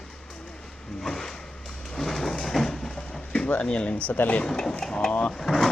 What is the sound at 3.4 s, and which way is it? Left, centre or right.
Speech, left.